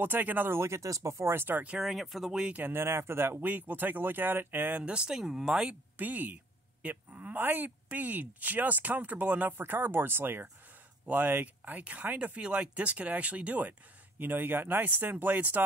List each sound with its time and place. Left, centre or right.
0.0 s speech: right
0.5 s speech: right
1.3 s speech: right
1.8 s speech: centre
2.7 s speech: right
4.8 s speech: centre
5.9 s speech: right
9.5 s speech: right
11.1 s speech: right